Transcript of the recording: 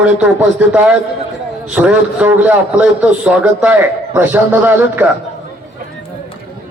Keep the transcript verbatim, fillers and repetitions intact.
इथं उपस्थित आहेत. सुरेश चौगले, आपलं इथं स्वागत आहे. प्रशांत दादा आलेत का?